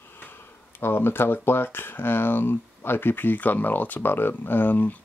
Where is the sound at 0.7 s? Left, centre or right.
Left.